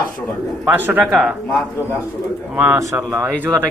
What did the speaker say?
500 টাকা। 500 টাকা? মাত্র 500 টাকা। মাশাআল্লাহ, এই জোড়াটা।